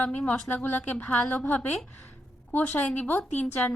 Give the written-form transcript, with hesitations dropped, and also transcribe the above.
আমি মশলাগুলোকে ভালোভাবে কষাই নিব 3-4।